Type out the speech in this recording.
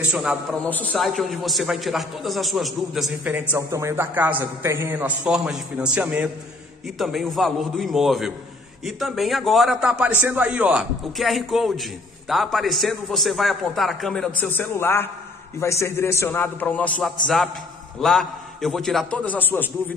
Direcionado para o nosso site, onde você vai tirar todas as suas dúvidas referentes ao tamanho da casa, do terreno, as formas de financiamento e também o valor do imóvel. E também agora está aparecendo aí, ó, o QR Code. Tá aparecendo, você vai apontar a câmera do seu celular e vai ser direcionado para o nosso WhatsApp. Lá eu vou tirar todas as suas dúvidas.